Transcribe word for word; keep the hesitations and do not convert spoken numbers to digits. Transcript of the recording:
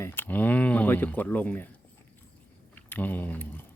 อืม มันก็จะกดลงเนี่ย อืม